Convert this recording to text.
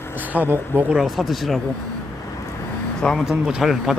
사 먹으라고, 사 드시라고. 그래서 아무튼 뭐 잘 받아.